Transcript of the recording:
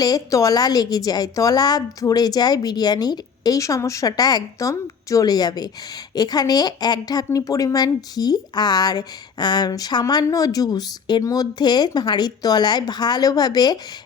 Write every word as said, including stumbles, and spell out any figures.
তলা লেগে যায়, তলা ধরে যায় বিরিয়ানির, এই সমস্যাটা একদম চলে যাবে। এখানে এক ঢাকনি পরিমাণ ঘি আর সামান্য জুস এর মধ্যে হাঁড়ির তলায় ভালোভাবে।